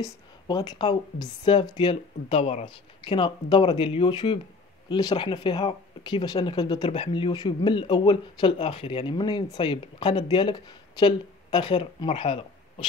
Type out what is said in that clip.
وغتلقاو بزاف ديال الدورات. كاينه الدورة ديال اليوتيوب اللي شرحنا فيها كيفاش انك تبدا تربح من اليوتيوب من الأول حتى الآخر، يعني منين تصايب القناة ديالك حتى آخر مرحلة.